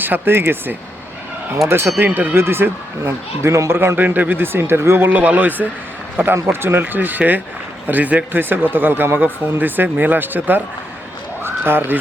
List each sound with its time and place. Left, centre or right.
0.0 s speech: right
3.7 s speech: right
3.9 s speech: right
5.0 s speech: right
6.3 s speech: right
11.4 s a sound: right